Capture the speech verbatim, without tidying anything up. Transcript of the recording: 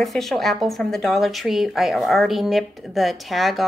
Artificial apple from the Dollar Tree. I already nipped the tag off.